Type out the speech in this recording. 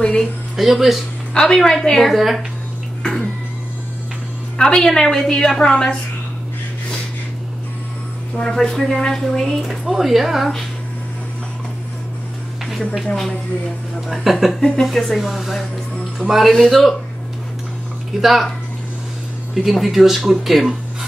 Sweetie. Ayo, please. I'll be right there. Move there. I'll be in there with you, I promise. You want to play Squid Game after we eat? Oh yeah. We can pretend we'll make a video for nobody. Because they want to play with us then. Kemarin itu kita bikin video Squid Game.